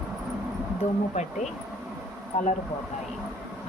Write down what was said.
దుమ్ము పట్టి కలర్ పోతాయి.